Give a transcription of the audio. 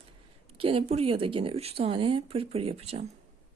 Gene buraya da gene 3 tane pırpır yapacağım.